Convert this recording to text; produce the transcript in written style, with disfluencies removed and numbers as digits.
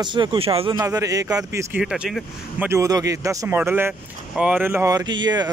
बस कुछ शाज़ नाज़र एक आध पीस की ही टचिंग मौजूद होगी। 10 मॉडल है और लाहौर की ये।